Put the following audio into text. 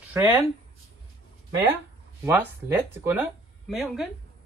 Train maia was late jikona maia ong·gen?